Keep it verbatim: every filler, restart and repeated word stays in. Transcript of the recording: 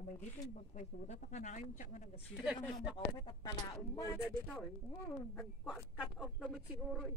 May dito yung magpaysuda ta kanayon siya nga nagasito ang mga makaupay tatalaon man. Muda dito eh. Oh. Ag-cut off na mo siguro.